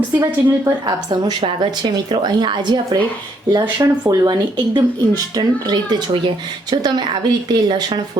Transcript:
સેવા ચેનલ પર આપ સૌનું સ્વાગત છે. મિત્રો, અહીંયા આજે આપણે લસણ ફોલવાની એકદમ ઇન્સ્ટન્ટ રીત જોઈએ. જો તમે આવી રીતે લસણ